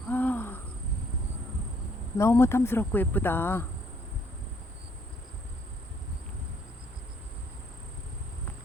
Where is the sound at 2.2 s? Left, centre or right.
Centre.